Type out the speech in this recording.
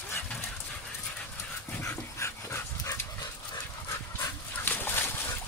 (no speech)